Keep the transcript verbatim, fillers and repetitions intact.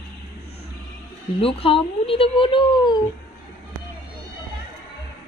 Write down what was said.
Look how moody the bulu.